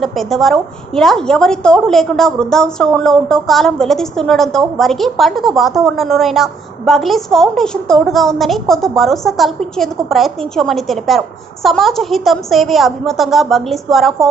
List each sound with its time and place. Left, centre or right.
0.0 s a woman's voice: centre